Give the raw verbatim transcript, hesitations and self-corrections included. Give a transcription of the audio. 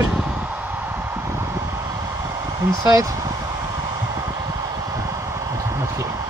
Inside. Not, not here.